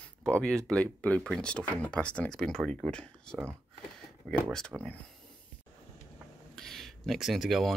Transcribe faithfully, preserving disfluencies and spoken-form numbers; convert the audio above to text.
But I've used blue, blueprint stuff in the past and it's been pretty good, so we get the rest of them in. Next thing to go on.